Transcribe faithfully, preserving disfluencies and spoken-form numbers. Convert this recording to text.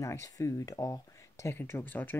Nice food or taking drugs or drinking.